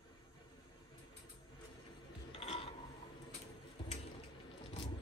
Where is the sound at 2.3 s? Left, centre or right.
Left.